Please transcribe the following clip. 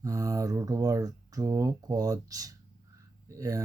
Root over two cos.